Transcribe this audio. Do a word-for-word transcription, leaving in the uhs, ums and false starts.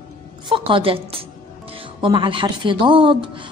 فقدت. ومع الحرف ضاد.